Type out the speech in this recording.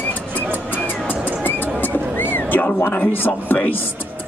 Y'all wanna hear some bass?